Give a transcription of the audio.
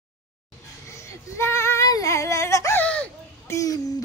La la la la.